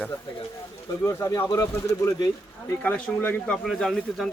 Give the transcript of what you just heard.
টাকা। তো ভিউয়ার্স, আমি আবারও আপনাদের বলে দিই, এই কালেকশনগুলো কিন্তু আপনারা যারা নিতে চান।